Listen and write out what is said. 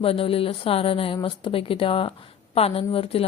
बनवलेलं सारण आहे मस्तपैकी त्या पानांवरती.